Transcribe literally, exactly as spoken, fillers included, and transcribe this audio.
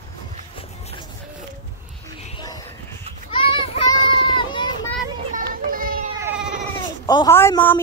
Oh, hi, Mommy.